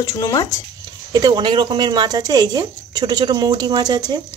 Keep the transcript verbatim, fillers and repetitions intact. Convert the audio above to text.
চুনো মাছ, এতে অনেক রকমের মাছ আছে। এই যে ছোট ছোট মৌটি মাছ আছে।